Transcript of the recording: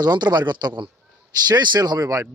যন্ত্র বাইর করতে তখন সেই সেল হবে ভাই।